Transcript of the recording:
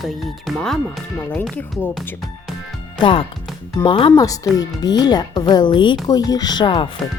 Стоїть мама, маленький хлопчик. Так, мама стоїть біля великої шафи.